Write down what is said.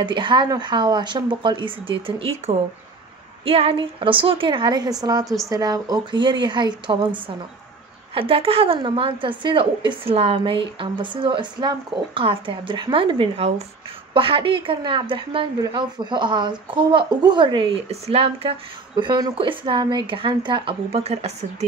Ahaana waxaa waa 581, yacni rasuulkeena calayhi salaatu wasalaam oo ka yaryahay 10 sano. Haddaa ka hadalna maanta sida u islaamay amba sidoo islaamka u qaatay Cabdiraxmaan bin Cawf, waxaa dhihi karnaa Cabdiraxmaan bin Cawf wuxuu ahaa kuwa ugu horeeyay islaamka, wuxuuna ku islaamay gacanta Abuubakar Asidiiq.